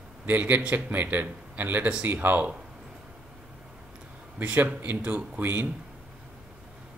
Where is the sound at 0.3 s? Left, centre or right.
Right.